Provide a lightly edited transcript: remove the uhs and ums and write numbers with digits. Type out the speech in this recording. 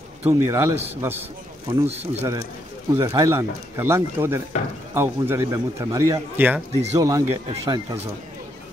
Tun wir alles, was von uns unser Heiland verlangt oder auch unsere liebe Mutter Maria, die so lange erscheint. Also.